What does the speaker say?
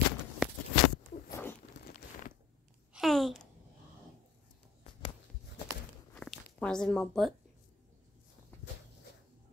Hey. Where's in my butt?